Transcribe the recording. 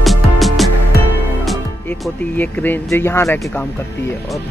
एक होती है ये क्रेन जो यहाँ रह के काम करती है और।